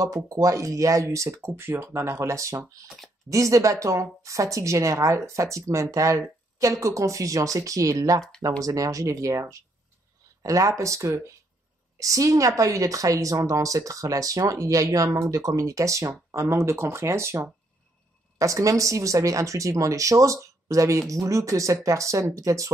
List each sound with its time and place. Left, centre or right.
0.0 s speech: right